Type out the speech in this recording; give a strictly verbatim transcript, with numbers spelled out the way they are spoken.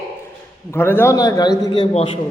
ঘরে যাও না গাড়িতে গিয়ে বসো।